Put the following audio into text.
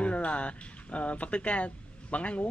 Là Phật Thích Ca vẫn ăn uống.